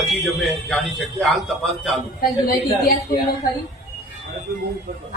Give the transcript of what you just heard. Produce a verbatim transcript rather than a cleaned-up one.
પછી જ અમે જાણી શકીએ. હાલ તપાસ ચાલુ. સાહેબ, ગુનાહિત ઇતિહાસ કોઈનો ખરી?